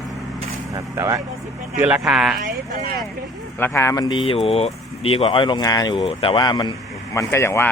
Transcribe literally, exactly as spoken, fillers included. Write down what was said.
ครับแต่ว่าคือราคา ราคามันดีอยู่ดีกว่าอ้อยโรงงานอยู่ แต่ว่ามันมันก็อย่างว่า